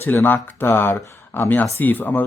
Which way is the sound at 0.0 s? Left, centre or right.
Left.